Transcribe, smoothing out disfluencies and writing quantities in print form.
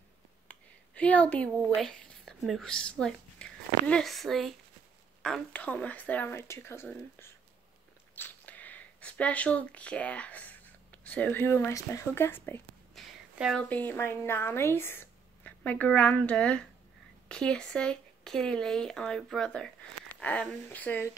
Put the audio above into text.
Who I'll be with mostly? Lucy and Thomas, they are my two cousins. Special guests. So who will my special guests be? There will be my nannies, my granda, Casey, Katie Lee and my brother. So